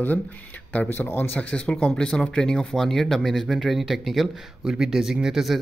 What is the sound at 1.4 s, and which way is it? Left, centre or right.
Speech, left.